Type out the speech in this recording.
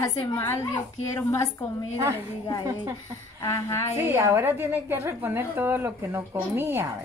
Hace mal, yo quiero más comida, le diga a ella. Ajá, sí, ahora tiene que reponer todo lo que no comía.